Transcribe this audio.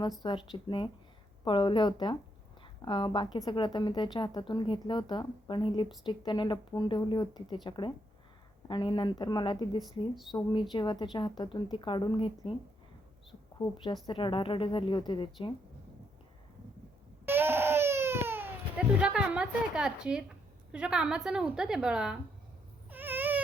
वस्तू अर्चितने पळवल्या होत्या. बाकी सगळं तर मी त्याच्या हातातून घेतलं होतं, पण ही लिपस्टिक त्याने लपवून ठेवली होती त्याच्याकडे आणि नंतर मला ती दिसली. सो मी जेव्हा त्याच्या हातातून ती काढून घेतली, सो खूप जास्त रडारड झाली होती त्याची. ते तुझ्या कामाचं आहे का अर्चित? तुझ्या कामाचं नव्हतं ते बळा.